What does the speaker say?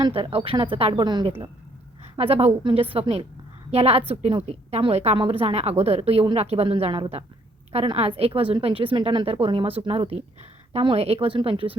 नंतर औक्षणाचं ताट बनवून घेतलं. माझा भाऊ म्हणजे स्वप्नील याला आज सुट्टी नव्हती, त्यामुळे कामावर जाण्या अगोदर तो येऊन राखी बांधून जाणार होता. कारण आज 1 वाजून 25 मिनिटानंतर पौर्णिमा सुटणार होती, त्यामुळे 1 वाजून 25.